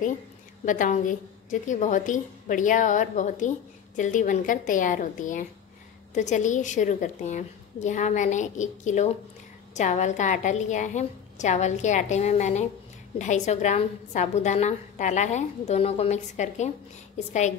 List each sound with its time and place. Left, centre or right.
0.7 s a woman's voice: left